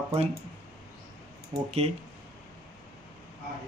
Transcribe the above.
आपण ओके.